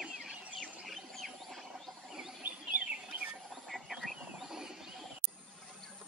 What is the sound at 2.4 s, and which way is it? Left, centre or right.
Bird, right.